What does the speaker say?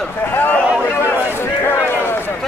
To hell with U.S. imperialism!